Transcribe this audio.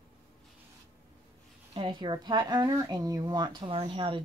And if you're a pet owner and you want to learn how to